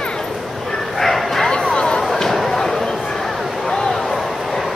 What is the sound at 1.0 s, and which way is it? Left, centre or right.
Bow-wow, centre.